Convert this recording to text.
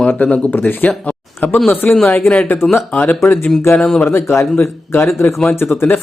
മാറട്ടെ നമുക്ക് പ്രതീക്ഷിക്കാം. അപ്പം നസ്ലിൻ നായകനായിട്ടെത്തുന്ന ആലപ്പുഴ ജിംഖാന എന്ന് പറയുന്ന ഖാലിദ് റഹ്മാൻ ചിത്രത്തിന്റെ